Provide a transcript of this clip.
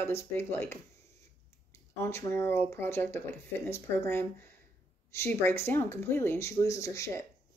This big, like, entrepreneurial project of, like, a fitness program. She breaks down completely and she loses her shit.